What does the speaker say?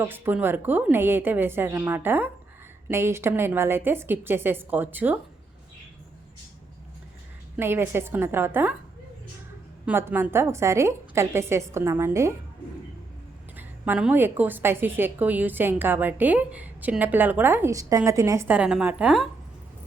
ఒక స్పూన్ వరకు నెయ్యి అయితే వేసారనమాట. నెయ్యి ఇష్టం లేని వాళ్ళైతే స్కిప్ చేసేసుకోవచ్చు. నెయ్యి వేసేసుకున్న తర్వాత మొత్తం అంతా ఒకసారి కలిపేసేసుకుందామండి. మనము ఎక్కువ స్పైసీస్ ఎక్కువ యూజ్ చేయం కాబట్టి చిన్నపిల్లలు కూడా ఇష్టంగా తినేస్తారనమాట.